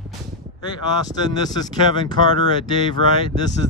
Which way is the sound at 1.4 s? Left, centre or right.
Centre.